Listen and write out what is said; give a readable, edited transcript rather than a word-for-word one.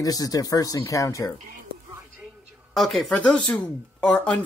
This is their first encounter. Okay, for those who are